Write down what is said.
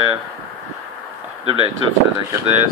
Det blev tufft helt enkelt. Det är